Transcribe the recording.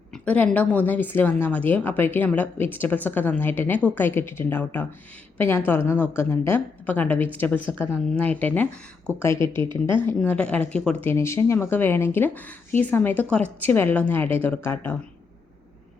ഒരു രണ്ടോ മൂന്നോ വിസിൽ വന്നാൽ മതിയാവും. അപ്പോഴേക്കും നമ്മുടെ വെജിറ്റബിൾസൊക്കെ നന്നായിട്ട് തന്നെ കുക്കായി കിട്ടിയിട്ടുണ്ടാവും കേട്ടോ. ഇപ്പോൾ ഞാൻ തുറന്ന് നോക്കുന്നുണ്ട്. അപ്പോൾ കണ്ടോ, വെജിറ്റബിൾസൊക്കെ നന്നായിട്ട് തന്നെ കുക്കായി കിട്ടിയിട്ടുണ്ട്. എന്നിട്ട് ഇളക്കി കൊടുത്തതിന് ശേഷം നമുക്ക് വേണമെങ്കിൽ ഈ സമയത്ത് കുറച്ച് വെള്ളം ഒന്ന് ആഡ് ചെയ്ത് കൊടുക്കാം കേട്ടോ.